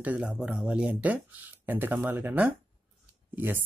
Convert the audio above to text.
లాభం రావాలి అంటే ఎంత కమ్మాలి కన్నా? ఎస్.